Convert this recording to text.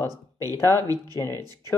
plus beta, which generates